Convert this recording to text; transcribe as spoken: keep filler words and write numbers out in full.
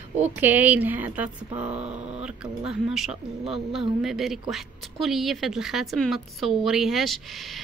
وكاين هذا تبارك الله ما شاء الله اللهم بارك، واحد التقوليه في هذا الخاتم ما تصوريهاش.